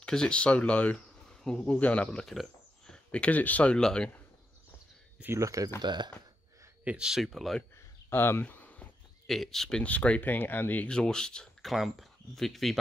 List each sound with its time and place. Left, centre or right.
0.0 s speech: centre
5.4 s speech: right
5.8 s speech: right
6.8 s speech: centre
8.1 s a sound: left
9.3 s speech: centre
9.8 s speech: centre
10.9 s speech: centre